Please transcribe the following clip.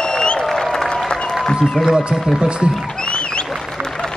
Musím sledovať čas, prepáčte.